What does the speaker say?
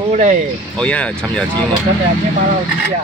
咧。哦，影掺椰浆哦。掺椰浆麻辣鸡啊。